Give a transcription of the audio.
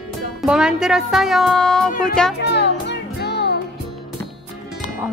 뭐 만들었어요? 보자.